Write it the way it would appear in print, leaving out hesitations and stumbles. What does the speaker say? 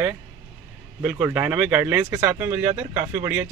बिल्कुल dynamic guidelines के साथ में मिल जाता है, काफ़ी बढ़िया।